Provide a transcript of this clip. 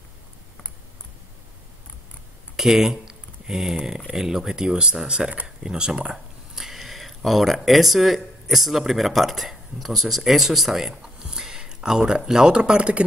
Que el objetivo está cerca y no se mueve. Ahora, esa es la primera parte. Entonces, eso está bien. Ahora, la otra parte que